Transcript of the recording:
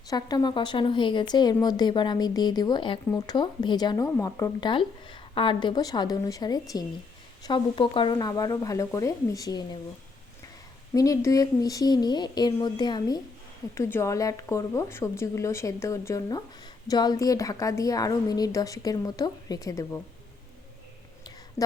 শাকটা আমার কষানো হয়ে গেছে। এর মধ্যে এবার আমি দিয়ে দেবো এক মুঠো ভেজানো মটর ডাল আর দেবো স্বাদ অনুসারে চিনি। সব উপকরণ আবারও ভালো করে মিশিয়ে নেব। মিনিট দুয়েক মিশিয়ে নিয়ে এর মধ্যে আমি একটু জল অ্যাড করব সবজিগুলো সেদ্ধর জন্য। জল দিয়ে ঢাকা দিয়ে আরও মিনিট 10-এর মতো রেখে দেবো।